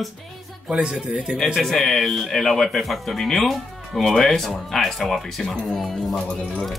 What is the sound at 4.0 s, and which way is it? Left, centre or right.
Speech, centre.